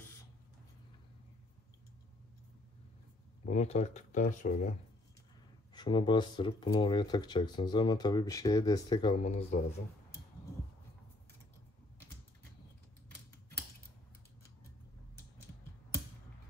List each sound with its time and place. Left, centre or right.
3.4 s speech: left
5.8 s speech: centre